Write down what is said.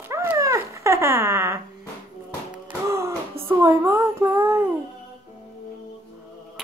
สวยมากเลย